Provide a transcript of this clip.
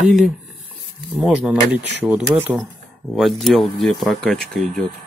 Или можно налить еще вот в эту, в отдел, где прокачка идет.